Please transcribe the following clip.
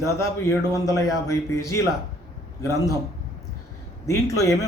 దాదాపు 750 పేజీల గ్రంథం. దీంట్లో ఏమేమి